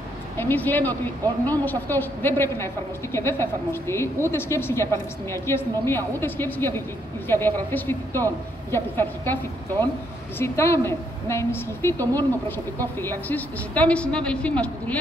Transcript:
Εμείς λέμε ότι ο νόμος αυτός δεν πρέπει να εφαρμοστεί και δεν θα εφαρμοστεί, ούτε σκέψη για πανεπιστημιακή αστυνομία, ούτε σκέψη για διαγραφές φοιτητών, για πειθαρχικά φοιτητών. Ζητάμε να ενισχυθεί το μόνιμο προσωπικό φύλαξης, ζητάμε οι συνάδελφοί μας που δουλεύουν.